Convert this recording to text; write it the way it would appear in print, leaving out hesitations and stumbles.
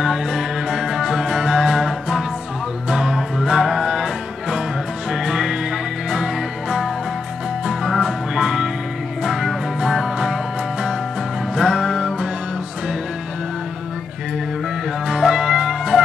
Every turn I to the long line, gonna change my way. 'Cause I will still carry on.